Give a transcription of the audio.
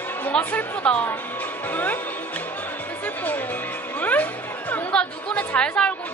뭔가 슬프다. 왜? 슬퍼. 왜? 뭔가 누구는 잘 살고.